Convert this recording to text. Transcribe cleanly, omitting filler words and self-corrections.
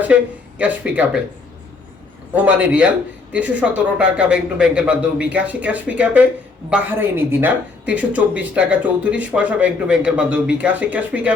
Cash পিকআপে। Omani Real 317 টাকা bank to ব্যাংকের মাধ্যমে বিকাশে ক্যাশ পিকআপে। বাহরাইনি দিনার 324 টাকা 34 পয়সা ব্যাংক টু ব্যাংকের মাধ্যমে বিকাশে ক্যাশ পিকআপে।